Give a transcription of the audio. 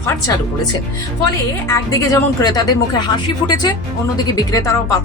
Offer চালু করেছেন। ফলে একদিকে যেমন ক্রেতাদের মুখে হাসি ফুটেছে, অন্যদিকে বিক্রেতারাও।